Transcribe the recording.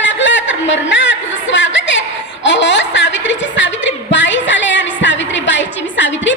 लागला तर मरणा तुझं स्वागत आहे. अहो, सावित्रीची सावित्री बाई झाले आणि सावित्रीबाईची मी सावित्री.